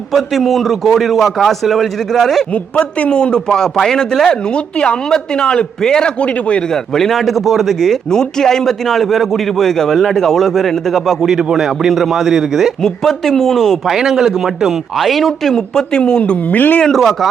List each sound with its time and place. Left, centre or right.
0.1 s speech: centre
2.5 s a man's voice: left
4.5 s a man's voice: left
6.7 s speech: centre
11.3 s speech: centre
12.8 s a man's voice: centre
13.8 s speech: centre
16.5 s speech: left
16.8 s speech: centre